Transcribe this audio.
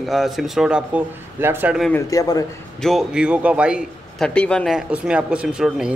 SIM slot आपको left side में मिलती है, पर जो वीवो का Y31 है उसमें आपको सिम स्लॉट नहीं।